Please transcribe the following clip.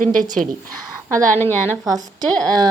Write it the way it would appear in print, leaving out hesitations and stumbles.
അതിന്റെ ചെടി. അതാണ് ഞാൻ ഫസ്റ്റ്.